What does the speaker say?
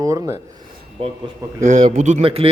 Чорне. Бак пошпакльований. Будуть наклеїти.